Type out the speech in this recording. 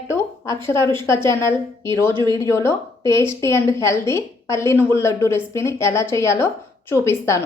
To Akshara Rushika channel. ఈరోజు వీడియోలో tasty and healthy పల్లి నువ్వుల లడ్డు రెసిపీని ఎలా చేయాలో చూపిస్తాను.